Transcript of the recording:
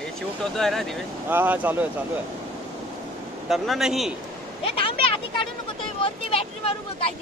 हे shoot होतोय ना दिवेश? हा, चालू आहे, चालू आहे. डरना नहीं. ए थांबे, आधी काढू नको, ते वरती बॅटरी मारू बघ काय.